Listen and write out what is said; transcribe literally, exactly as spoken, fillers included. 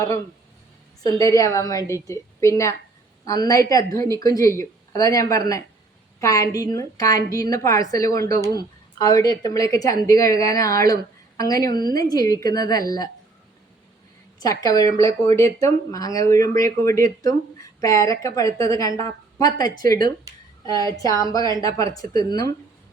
സുന്ദരിയാവാൻ വേണ്ടിയിട്ട്. പിന്നെ നന്നായിട്ട് അധ്വാനിക്കും ചെയ്യും. അതാ ഞാൻ പറഞ്ഞത്, കാൻറ്റീന്ന് കാൻറ്റീന്ന് പാഴ്സൽ കൊണ്ടുപോകും, അവിടെ എത്തുമ്പോഴേക്ക് ചന്തി കഴുകാൻ ആളും, അങ്ങനെയൊന്നും ജീവിക്കുന്നതല്ല. ചക്ക വീഴുമ്പോഴേക്ക് ഓടിയെത്തും, മാങ്ങ വീഴുമ്പോഴേക്ക് ഓടിയെത്തും, പേരക്ക പഴുത്തത് കണ്ട അപ്പം തച്ചിടും, ചാമ്പ കണ്ടാൽ പറിച്ച് തിന്നും.